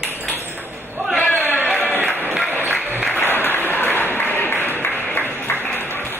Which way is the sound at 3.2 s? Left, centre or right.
Left.